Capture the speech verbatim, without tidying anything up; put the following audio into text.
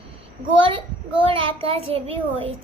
ગોળ ગોળ આકાર જેવી હોય.